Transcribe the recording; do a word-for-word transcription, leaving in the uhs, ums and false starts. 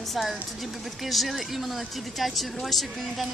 Не знаю, тоді би батьки жили іменно на ті дитячі гроші, якби ніде не.